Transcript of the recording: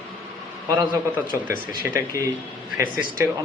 অরাজকতা চলতেছে, সেটা কি ফ্যাসিস্টের?